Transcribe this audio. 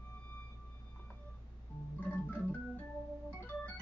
(no speech)